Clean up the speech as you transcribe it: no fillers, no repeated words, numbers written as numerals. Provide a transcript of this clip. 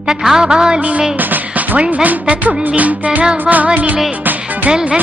కావాలిలే, ఒళ్ళంత తుళ్ళింత రావాలిలే. జల్ల.